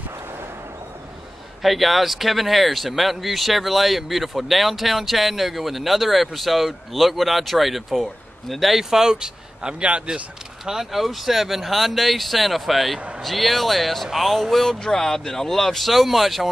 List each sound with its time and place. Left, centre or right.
1.6 s speech: centre; by 10.2 s right
10.6 s speech: centre